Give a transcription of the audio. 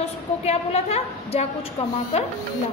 उसको क्या बोला था, जा कुछ कमा कर ला।